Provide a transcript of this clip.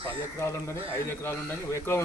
10 ఎకరాలు ఉండని, 5 ఎకరాలు ఉండని, ఒక ఎకరం.